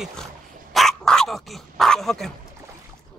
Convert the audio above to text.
Taki, hake.